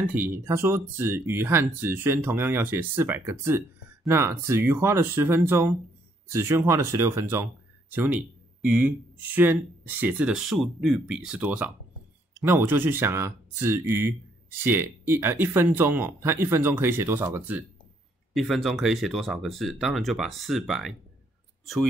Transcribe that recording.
题，他说子瑜和子轩同样要写400个字，那子瑜花了10分钟，子轩花了16分钟，请问你瑜轩写字的速率比是多少？那我就去想啊，子瑜写1分钟哦，他一分钟可以写多少个字？一分钟可以写多少个字？当然就把400除以。